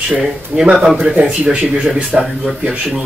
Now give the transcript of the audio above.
Czy nie ma pan pretensji do siebie, że wystawił go od pierwszej minuty?